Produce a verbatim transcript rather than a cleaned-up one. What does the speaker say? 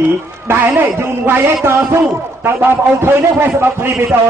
ដែលនេះយូនវាយឯងតស៊ូតើបងប្អូនឃើញទេ Facebook ឃ្លីវីដេអូ។